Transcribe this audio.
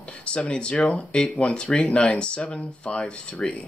780-813-9753.